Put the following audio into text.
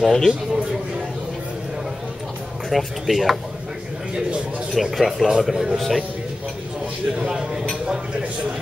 Volume. Craft beer. Well, craft lager, I would say.